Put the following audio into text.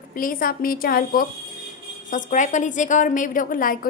Please आप मेरे channel को सब्सक्राइब कर लीजिएगा और मेरे वीडियो को लाइक।